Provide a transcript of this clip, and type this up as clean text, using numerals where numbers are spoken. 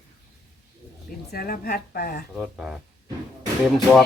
เป็นสารพัดปลา รถปลา เต็มสอบ